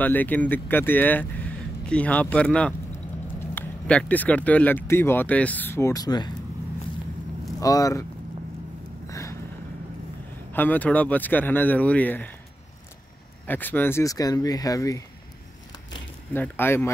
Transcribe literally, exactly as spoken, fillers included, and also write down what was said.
लेकिन दिक्कत यह है कि यहाँ पर ना प्रैक्टिस करते हुए लगती बहुत है इस स्पोर्ट्स में, और हमें थोड़ा बचकर रहना ज़रूरी है। Expenses can be heavy that I.